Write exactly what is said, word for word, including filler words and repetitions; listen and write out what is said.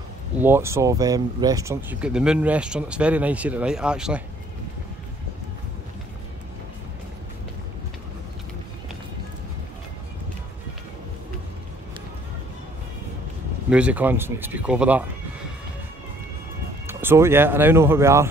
Lots of um, restaurants. You've got the Moon restaurant. It's very nice here at night actually. Music on, so I need to speak over that. So yeah, I now know where we are.